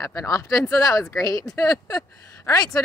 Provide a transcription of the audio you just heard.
Happen often, so that was great. All right, so.